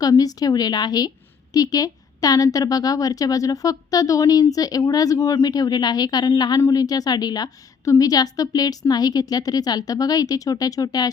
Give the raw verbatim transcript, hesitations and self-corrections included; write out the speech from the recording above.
कमीच ठेवलेला आहे. ठीक आहे. त्यानंतर बघा वरच्या बाजूला फक्त दोन इंच एवढाच घोळ मी ठेवलेला आहे, कारण लहान मुलींच्या साडीला तुम्ही जास्त प्लेट्स नाही घेतल्या तरी चालतं. बघा इथे छोट्या छोट्या.